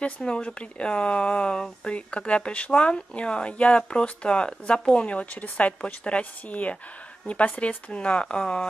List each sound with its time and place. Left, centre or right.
0.0 s speech: centre